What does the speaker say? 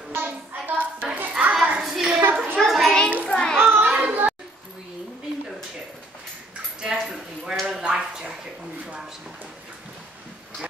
I got two penguins. Green bingo chip. Definitely wear a life jacket when you go out in the river.